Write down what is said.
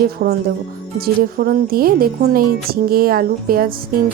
ফোড়ন দেবো। জিরে ফোড়ন দিয়ে দেখুন এই ঝিঙে, আলু, পেঁয়াজ তিন।